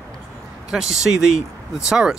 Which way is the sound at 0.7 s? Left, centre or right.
Centre.